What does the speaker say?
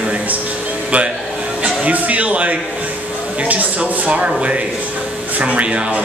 But you feel like you're just so far away from reality.